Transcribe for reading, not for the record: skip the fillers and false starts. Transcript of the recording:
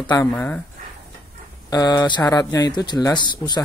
Pertama, syaratnya itu jelas usaha.